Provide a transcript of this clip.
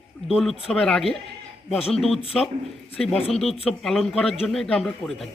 দোল উৎসবের আগে বসন্ত উৎসব, সেই বসন্ত উৎসব পালন করার জন্য এটা আমরা করে থাকি।